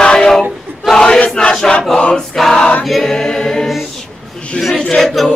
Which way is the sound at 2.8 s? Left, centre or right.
Centre.